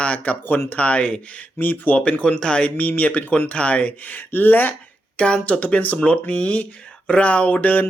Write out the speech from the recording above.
กับคนไทย มีผัวเป็นคนไทย มีเมียเป็นคนไทย และการจดทะเบียนสมรสนี้ เราเดิน